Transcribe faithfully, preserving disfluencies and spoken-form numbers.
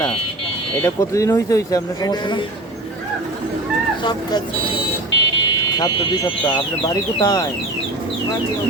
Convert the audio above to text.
এটা কতদিন হয়েছে হয়েছে আপনার সমস্যা না? সব কাজ। সপ্তাহ দুই সপ্তাহ। আপনার বাড়ি কোথায়? বাড়ি।